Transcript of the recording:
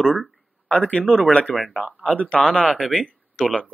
பொருள், அதுக்கு இன்னொரு விளக்கு வேண்டாம், அது தானாகவே துலங்கும்.